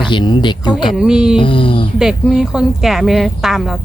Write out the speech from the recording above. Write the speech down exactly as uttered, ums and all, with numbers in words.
เห็นเด็กอยู่กับ เขาเห็นมี เออ เด็กมีคนแก่มีอะไรตามเรา